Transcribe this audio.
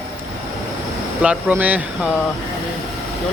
প্ল্যাটফর্মে আমি।